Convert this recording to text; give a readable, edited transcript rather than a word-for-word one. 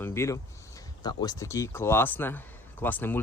Автомобілю. Та ось такий класне.